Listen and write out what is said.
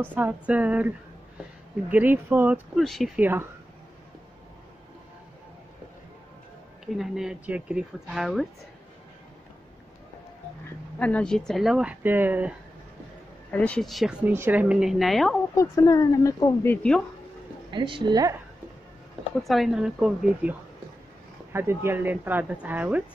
ساتر الكريفوت كلشي فيها. كاين هنايا ديال كريفوت عاود. أنا جيت على واحد، على شي خصني نشريه من هنايا، وقلت أنا نعمل لكم فيديو، علاش لا، قلت راني نعمل لكم فيديو. هذا ديال l'entrada تعاود.